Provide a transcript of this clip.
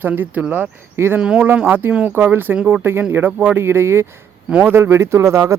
சந்தித்துள்ளார். இதன் மூலம் அதிமுகவில் செங்கோட்டையன் எடப்பாடி இடையே மோதல் வெடித்துள்ளதாக.